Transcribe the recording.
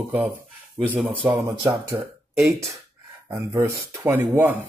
Book of Wisdom of Solomon, chapter 8 and verse 21.